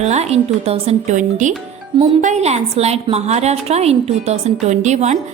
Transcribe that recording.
In 2020, Mumbai landslide Maharashtra in 2021.